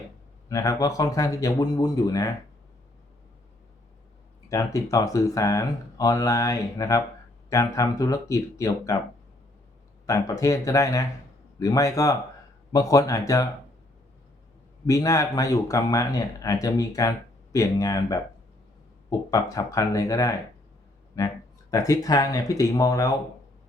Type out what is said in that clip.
นะครับ ก็ค่อนข้างที่จะวุ่นวุ่นอยู่นะ การติดต่อสื่อสารออนไลน์นะครับ การทำธุรกิจเกี่ยวกับ ต่างประเทศก็ได้นะ หรือไม่ก็บางคนอาจจะ วินาศมาอยู่กัมมะเนี่ย อาจจะมีการเปลี่ยนงานแบบ ปุบปับฉับพลันเลยก็ได้ นะ แต่ทิศทางเนี่ยพี่ตีมองแล้ว